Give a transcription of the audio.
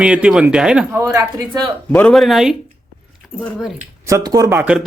येते म्हणते आहे ना? हो, रात्रीचं. बरोबर आहे ना आई? बरोबर आहे. चतकोर भाकर.